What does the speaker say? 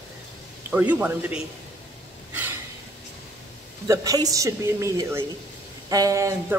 Or you want them to be. The pace should be immediately, and the